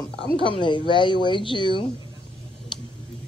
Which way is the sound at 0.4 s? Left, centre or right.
Left.